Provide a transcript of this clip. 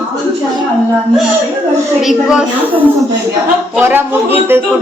Big boss ಹೊರ ಮುಗಿದು.